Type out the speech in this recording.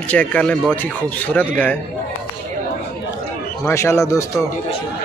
Check कर लें, बहुत ही खूबसूरत गाय माशाल्लाह दोस्तों।